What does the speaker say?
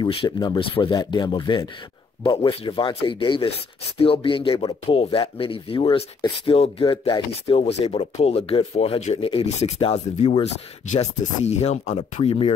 Viewership numbers for that damn event. But with Gervonta Davis still being able to pull that many viewers, it's still good that he still was able to pull a good 486,000 viewers just to see him on a premier